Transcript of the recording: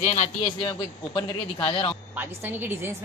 Design आती है, इसलिए मैं आपको ओपन करके दिखा दे रहा हूँ। पाकिस्तानी के डिजाइन।